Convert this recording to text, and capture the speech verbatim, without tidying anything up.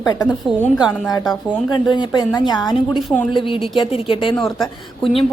പെട്ടെന്ന് ഫോൺ കാണുന്ന കേട്ടോ. ഫോൺ കണ്ടു കഴിഞ്ഞപ്പോൾ എന്നാൽ ഞാനും കൂടി ഫോണിൽ വീഡിയോക്കകത്തിരിക്കട്ടെ എന്ന് ഓർത്ത് കുഞ്ഞും.